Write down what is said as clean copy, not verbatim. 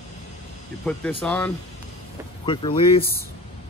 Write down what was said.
You put this on, quick release.